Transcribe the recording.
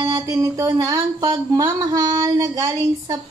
Natin ito ng pagmamahal na galing sa